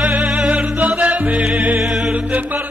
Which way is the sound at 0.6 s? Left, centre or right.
Right.